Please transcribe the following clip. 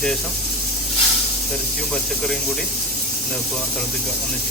ശേഷം ഇറച്ചിയും പച്ചക്കറിയും കൂടി എന്താക്കുക, തിളപ്പിക്കുക ഒന്നിച്ച്.